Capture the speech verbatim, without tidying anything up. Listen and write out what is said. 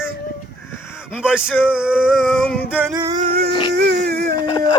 Başım dönüyor.